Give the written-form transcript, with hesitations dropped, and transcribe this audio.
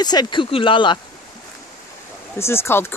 It said Kukulala. This is called